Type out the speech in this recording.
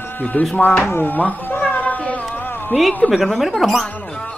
Itu wis mangan omah. Niki bekan pemene pada mangan.